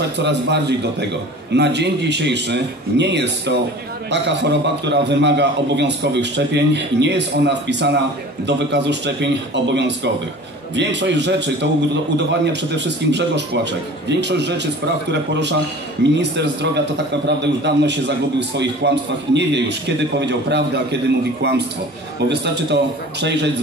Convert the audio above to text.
Coraz bardziej do tego. Na dzień dzisiejszy nie jest to taka choroba, która wymaga obowiązkowych szczepień i nie jest ona wpisana do wykazu szczepień obowiązkowych. Większość rzeczy, to udowadnia przede wszystkim Grzegorz Płaczek, większość rzeczy, spraw, które porusza minister zdrowia, to tak naprawdę już dawno się zagubił w swoich kłamstwach i nie wie już, kiedy powiedział prawdę, a kiedy mówi kłamstwo. Bo wystarczy to przejrzeć.